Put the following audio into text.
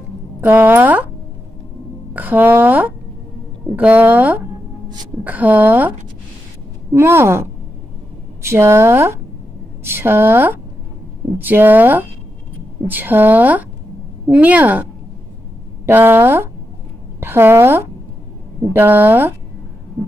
क, ख, ग, घ, म, च, छ, ज, झ, ञ, ट, ठ, ड।